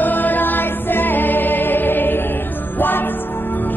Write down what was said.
I say? What?